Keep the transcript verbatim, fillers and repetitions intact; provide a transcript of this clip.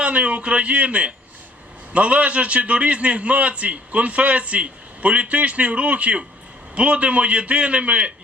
України, належачи до різних націй, конфесій, політичних рухів, будемо єдиними.